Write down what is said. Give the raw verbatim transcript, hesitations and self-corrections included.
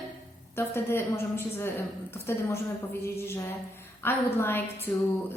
To wtedy możemy się, to wtedy możemy powiedzieć, że I would like to.